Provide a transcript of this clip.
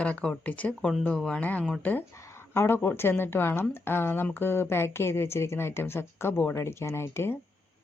ഒക്കെ ഒട്ടിച്ച് കൊണ്ടുപോവുകയാണ് അങ്ങോട്ട്. അവിടെ ചെന്നിട്ട് വേണം നമുക്ക് പാക്ക് ചെയ്ത് വെച്ചിരിക്കുന്ന ഐറ്റംസൊക്കെ ബോർഡടിക്കാനായിട്ട്.